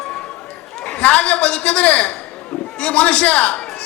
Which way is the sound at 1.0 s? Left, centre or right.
Left.